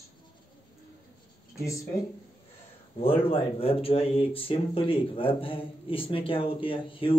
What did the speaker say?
किस पे? World wide web जो है ये एक सिंपली एक वेब है। इसमें क्या होती है?